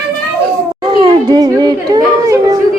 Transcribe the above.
Birthday to you.